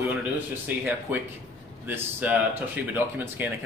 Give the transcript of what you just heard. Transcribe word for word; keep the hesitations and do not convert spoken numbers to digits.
We want to do is just see how quick this uh, Toshiba document scanner can